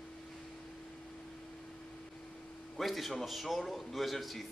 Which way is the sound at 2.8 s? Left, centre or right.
Centre.